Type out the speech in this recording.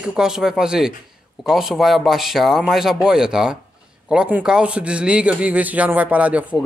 Que o calço vai fazer? O calço vai abaixar mais a boia, tá? Coloca um calço, desliga, vê se já não vai parar de afogar.